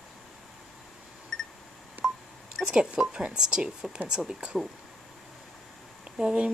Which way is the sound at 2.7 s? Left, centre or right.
Centre.